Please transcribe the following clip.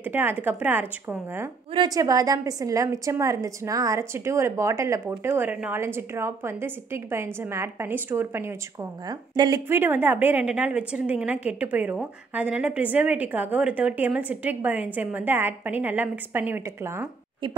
எடுத்துகிட்டு அதுக்கப்புறம் அரைச்சிக்கோங்க. ஊற வச்ச பாதாம் பிசினில் மிச்சமாக இருந்துச்சுன்னா அரைச்சிட்டு ஒரு பாட்டிலில் போட்டு ஒரு 4-5 ட்ராப் வந்து citric bioenzyme add பண்ணி ஸ்டோர் பண்ணி வச்சுக்கோங்க. இந்த லிக்விடு வந்து அப்படியே 2 நாள் வச்சுருந்தீங்கன்னா கெட்டு போயிடும். அதனால ப்ரிசர்வேட்டிவ்க்காக ஒரு 30 ml citric bioenzyme வந்து ஆட் பண்ணி நல்லா மிக்ஸ் பண்ணி விட்டுக்கலாம். இப்போ